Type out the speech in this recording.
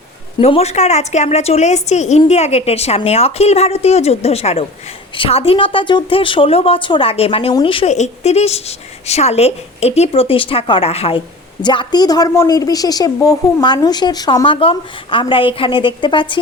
নমস্কার, আজকে আমরা চলে এসেছি ইন্ডিয়া গেটের সামনে অখিল ভারতীয় যুদ্ধ স্মারক। স্বাধীনতা যুদ্ধের 16 বছর আগে মানে 1931 সালে এটি প্রতিষ্ঠা করা হয়। জাতি ধর্ম নির্বিশেষে বহু মানুষের সমাগম আমরা এখানে দেখতে পাচ্ছি।